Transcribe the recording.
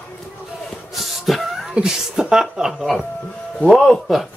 Stop! Stop! Lola!